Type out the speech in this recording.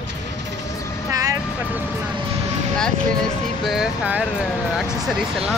Hair பண்ணுறதுக்குலாம் வாஸ்லினு, சீப்பு, hair accessories எல்லாம்.